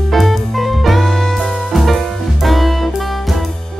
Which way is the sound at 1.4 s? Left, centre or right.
Centre.